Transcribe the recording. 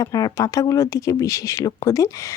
আপনার পাতাগুলোর দিকে বিশেষ লক্ষ্য দিন।